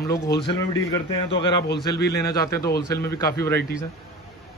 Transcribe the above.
हम लोग होलसेल में भी डील करते हैं, तो अगर आप होलसेल भी लेना चाहते हैं तो होलसेल में भी काफ़ी वैरायटीज़ हैं।